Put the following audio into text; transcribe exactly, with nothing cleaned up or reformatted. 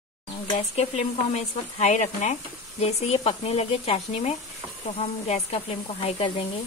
Gas के flame को हमें इस वक्त हाई रखना है। जैसे ये पकने लगे चाशनी में तो हम गैस का फ्लेम को हाई कर देंगे।